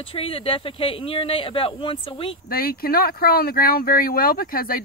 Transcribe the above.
The tree to defecate and urinate about once a week. They cannot crawl on the ground very well because they